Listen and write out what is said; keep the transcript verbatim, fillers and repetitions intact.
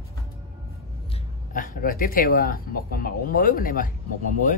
À, rồi tiếp theo một mẫu mới anh em ơi, một mẫu mới.